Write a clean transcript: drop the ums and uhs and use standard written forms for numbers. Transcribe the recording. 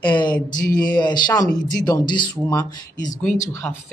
The charm he did on this woman is going to affect.